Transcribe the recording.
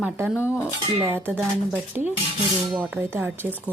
Mutton లేత దాన్ని బట్టి మీరు వాటర్ అయితే యాడ్ చేసుకో.